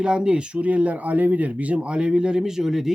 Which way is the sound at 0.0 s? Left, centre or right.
Right.